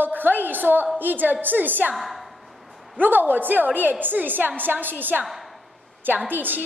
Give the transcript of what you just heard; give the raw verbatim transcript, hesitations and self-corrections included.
我可以说依着自相，如果我只有列自相相续相，讲第七。